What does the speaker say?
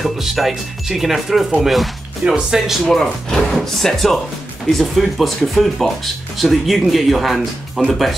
Couple of steaks, so you can have 3 or 4 meals. You know, essentially what I've set up is a Foodbusker food box so that you can get your hands on the best